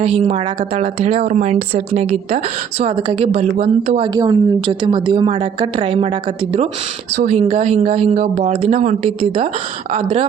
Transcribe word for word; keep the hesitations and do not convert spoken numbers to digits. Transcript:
ಹಿಂಗೆ ಮಾಡಾಕತ್ತಾಳ ಅಂತ ಹೇಳಿ ಅವ್ರ ಮೈಂಡ್ ಸೆಟ್ನಾಗಿತ್ತು. ಸೊ ಅದಕ್ಕಾಗಿ ಬಲವಂತವಾಗಿ ಅವನ ಜೊತೆ ಮದುವೆ ಮಾಡಕ್ಕೆ ಟ್ರೈ ಮಾಡಾಕತ್ತಿದ್ರು. ಸೊ ಹಿಂಗೆ ಹಿಂಗೆ ಹಿಂಗೆ ಭಾಳ ದಿನ ಹೊಂಟಿತ್ತಿದ. ಆದ್ರೆ.